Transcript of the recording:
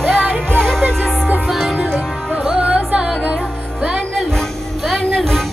प्यार कहते जिसको फाइनली वो हो सा गया, फाइनली फाइनली।